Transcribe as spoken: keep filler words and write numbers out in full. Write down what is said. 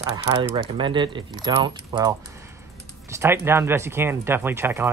I highly recommend it. If you don't, well, just tighten down the best you can and definitely check on it.